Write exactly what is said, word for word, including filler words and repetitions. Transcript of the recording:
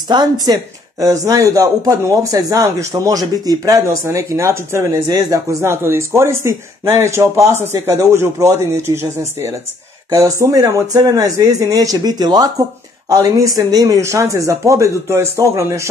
Distance, znaju da upadnu u ofsajd zamke, što može biti i prednost na neki način Crvene zvezde ako zna to da iskoristi. Najveća opasnost je kada uđe u protivnički šesnaesterac. Kada sumiramo, Crvenoj zvezdi neće biti lako, ali mislim da imaju šanse za pobedu, to jest ogromne.